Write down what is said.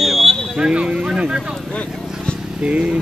Sí.